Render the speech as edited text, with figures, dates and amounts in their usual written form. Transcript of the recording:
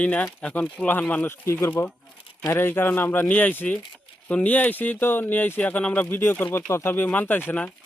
না, এখন পোলাহান মানুষ কি করব, আর এই কারণে আমরা নিয়ে আইছি। তো নিয়ে আইছি, এখন আমরা ভিডিও করবো, তথাপি মানতাইছে না।